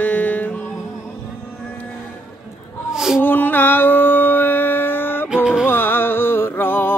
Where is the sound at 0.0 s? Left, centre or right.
Left.